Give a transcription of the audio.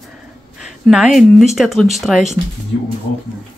Nein, nicht da drin streichen. Hier oben drauf. Ne?